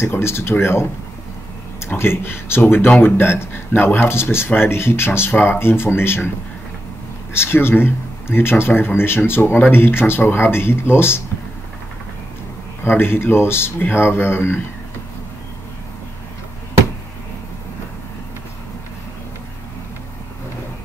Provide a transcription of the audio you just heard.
Sake of this tutorial. Okay, so we're done with that. Now we have to specify the heat transfer information. Excuse me, heat transfer information. So under the heat transfer, we have the heat loss. We have the heat loss. We have